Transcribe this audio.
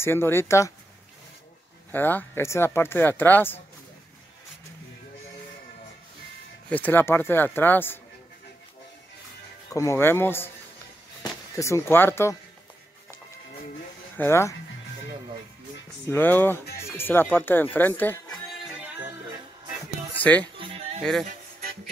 Haciendo ahorita, ¿verdad? Esta es la parte de atrás. Esta es la parte de atrás. Como vemos, este es un cuarto, ¿verdad? Luego, esta es la parte de enfrente. Sí, mire.